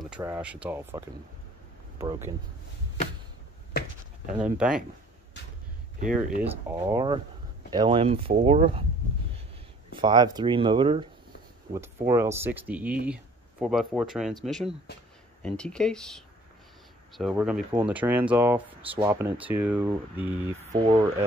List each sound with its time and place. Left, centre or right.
0.2 s speech: centre
4.4 s speech: centre
6.4 s speech: centre; by 8.8 s right
9.9 s speech: centre
12.1 s speech: centre